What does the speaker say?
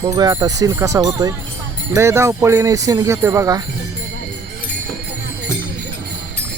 बघूया आता सीन कसा होतोय. लय धावपळीने सीन घेतोय बघा.